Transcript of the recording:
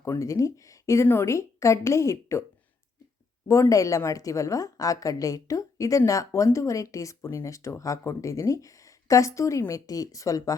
ಹಾಕ್ಕೊಂಡಿದ್ದೀನಿ. ಇದು ನೋಡಿ ಕಡಲೆ ಹಿಟ್ಟು, ಬೋಂಡ ಎಲ್ಲ ಮಾಡ್ತೀವಲ್ವ ಆ ಕಡಲೆ ಹಿಟ್ಟು, ಇದನ್ನು 1.5 ಟೀ ಸ್ಪೂನಿನಷ್ಟು ಹಾಕ್ಕೊಂಡಿದ್ದೀನಿ. ಕಸ್ತೂರಿ ಮೆಥಿ ಸ್ವಲ್ಪ.